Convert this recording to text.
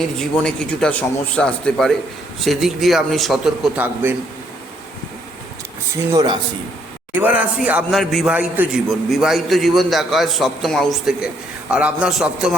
জীবনে কিছুটা সমস্যা আসতে পারে, সেদিক দিয়ে আপনি সতর্ক থাকবেন সিংহ রাশি। এবার আসি আপনার বিবাহিত জীবন। বিবাহিত জীবন দেখা হয় সপ্তম হাউস থেকে, আর আপনার সপ্তম